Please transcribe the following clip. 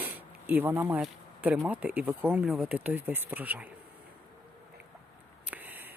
І вона має тримати і викормлювати той весь врожай.